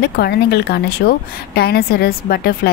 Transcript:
குழந்தைங்களுக்கான show, dinosaurs, butterfly.